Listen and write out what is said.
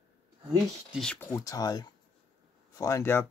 Richtig brutal. Vor allem der